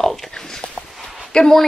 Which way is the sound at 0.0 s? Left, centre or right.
Centre.